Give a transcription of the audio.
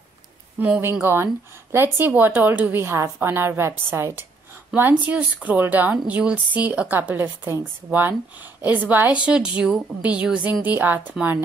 Moving on, let's see what all do we have on our website. Once you scroll down, you will see a couple of things. One is, why should you be using the Atmarnet?